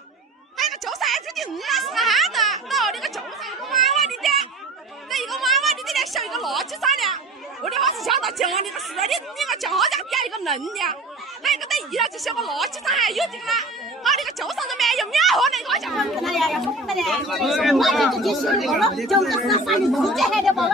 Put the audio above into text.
还有个就是爱住的五是个哈的，到那个就是一个弯弯的的，在一个弯弯的的来修一个垃圾站的，我的话是想到江那个树，你个江这个边一个人的，还有个在一了就修个垃圾站还有这个啦，好那个旧上子没有庙和那个讲。那呀，要疯的嘞！我就直接修的了，就个是啥你自己还得。